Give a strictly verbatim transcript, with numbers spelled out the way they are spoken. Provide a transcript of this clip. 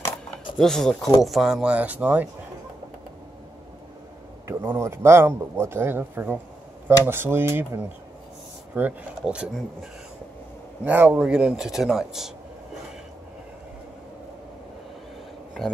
This is a cool find last night. Don't know much about them, but what the heck, that's pretty cool. Found a sleeve and for it. Well, now we're gonna get into tonight's. Trying